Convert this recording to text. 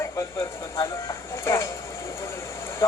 เปิดท้ายรถ